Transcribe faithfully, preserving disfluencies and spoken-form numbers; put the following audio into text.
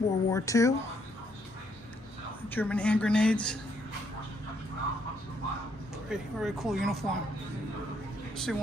World War Two, German hand grenades. Very, very cool uniform. See.